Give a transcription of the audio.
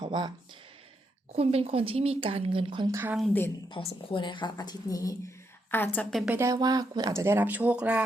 ว่า คุณเป็นคนที่มีการเงินค่อนข้างเด่นพอสมควรนะคะอาทิตย์นี้ อาจจะเป็นไปได้ว่าคุณอาจจะได้รับโชคลาภ